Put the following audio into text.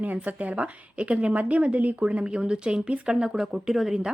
ಅನ್ಸುತ್ತೆ ಅಲ್ವಾ? ಯಾಕಂದರೆ ಮಧ್ಯೆ ಮಧ್ಯದಲ್ಲಿ ಕೂಡ ನಮಗೆ ಒಂದು ಚೈನ್ ಪೀಸ್ಗಳನ್ನ ಕೂಡ ಕೊಟ್ಟಿರೋದ್ರಿಂದ.